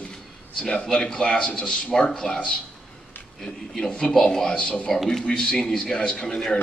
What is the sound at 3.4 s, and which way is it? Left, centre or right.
A man's voice, centre.